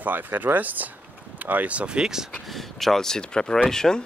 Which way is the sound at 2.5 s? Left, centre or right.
Centre.